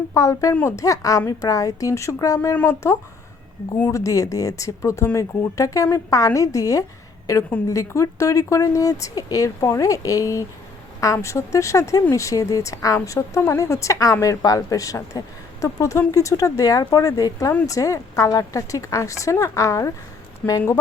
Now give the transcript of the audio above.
পাল্পের মধ্যে আমি প্রায় 300 গ্রামের মতো গুড় দিয়ে দিয়েছি। প্রথমে গুড়টাকে আমি পানি দিয়ে এরকম লিকুইড তৈরি করে নিয়েছি। এরপরে এই আমসত্ত্বের সাথে মিশিয়ে দিয়েছি। আমসত্ত্ব মানে হচ্ছে আমের পাল্পের সাথে। তো প্রথম কিছুটা দেওয়ার পরে দেখলাম যে কালারটা ঠিক আসছে না, আর ম্যাঙ্গো।